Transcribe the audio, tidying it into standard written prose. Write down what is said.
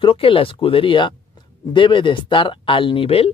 Creo que la escudería debe de estar al nivel.